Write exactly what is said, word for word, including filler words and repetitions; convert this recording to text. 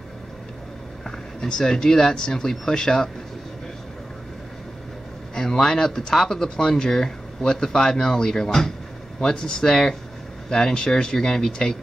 And so to do that, simply push up and line up the top of the plunger with the five milliliter line. Once it's there, that ensures you're gonna be take,